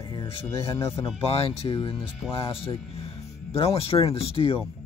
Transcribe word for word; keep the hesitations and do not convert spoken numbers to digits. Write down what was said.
Here, so they had nothing to bind to in this plastic. But I went straight into the steel.